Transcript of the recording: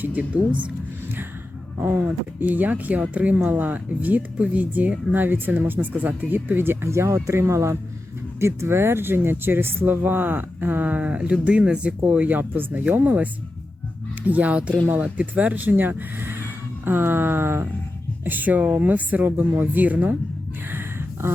Дідусь. От, і як я отримала відповіді, навіть це не можна сказати відповіді, а я отримала підтвердження через слова людини, з якою я познайомилась, я отримала підтвердження, що ми все робимо вірно.